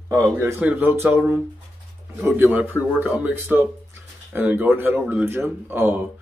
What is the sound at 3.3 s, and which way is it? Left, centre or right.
A man's voice, right.